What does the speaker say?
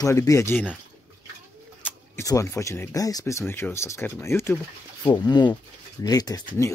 Tuharibia jina. It's so unfortunate, guys. Please make sure you subscribe to my YouTube for more latest news.